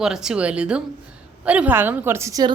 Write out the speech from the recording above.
കുറച്ച് വലുതും ഒരു ഭാഗം കുറച്ച് ചെറുതും.